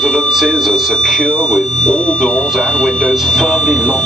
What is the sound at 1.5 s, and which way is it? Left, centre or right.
Speech, centre.